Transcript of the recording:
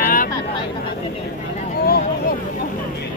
ตัดไปกำลังจะเดินไปแล้ว